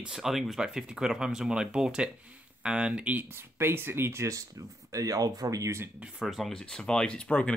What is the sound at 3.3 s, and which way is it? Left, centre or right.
Speech, right.